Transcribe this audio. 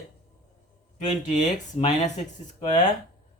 20 x minus x square.